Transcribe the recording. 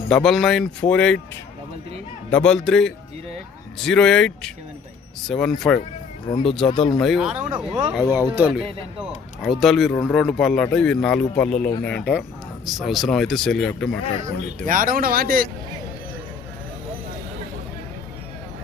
9948330875. రెండు జతలు ఉన్నాయి. అవి అవతలివి రెండు రెండు పళ్ళట, ఇవి నాలుగు పళ్ళలో ఉన్నాయంట. అవసరం అయితే సేల్ కాబట్టి మాట్లాడుకోండి. ఏడ ఉండవు అంటే.